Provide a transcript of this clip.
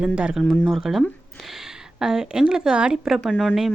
இருந்தார்கள் முன்னோர்களும். எங்களுக்கு ஆடிப்பிறப்புன்னொடனே.